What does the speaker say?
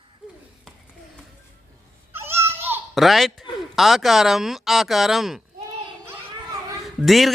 Right. ఆకారం ఆకారం. దీర్ఘ.